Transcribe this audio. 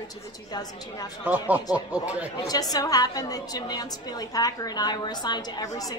To the 2002 National Championship. Okay. It just so happened that Jim Nantz, Billy Packer, and I were assigned to every single